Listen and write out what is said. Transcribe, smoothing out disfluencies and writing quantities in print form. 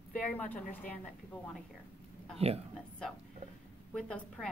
Very much understand that people want to hear this. So with those parameters.